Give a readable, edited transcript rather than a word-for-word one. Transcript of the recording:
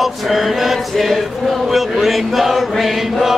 Alternative will bring the rainbow.